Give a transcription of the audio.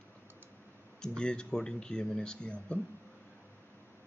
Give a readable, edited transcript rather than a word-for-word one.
ये कोडिंग की है मैंने इसकी यहाँ पर।